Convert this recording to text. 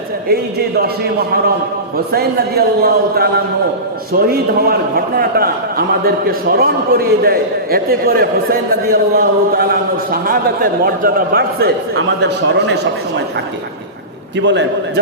এই যে 10ই মুহররম হোসাইন রাদিয়াল্লাহু তাআলা শহীদ হওয়ার ঘটনাটা আমাদেরকে স্মরণ করিয়ে দেয়। এতে করে হোসাইন রাদিয়াল্লাহু তাআলা শাহাদাতের মর্যাদা বাড়ছে, আমাদের স্মরণে সবসময় থাকে। কি বলেন?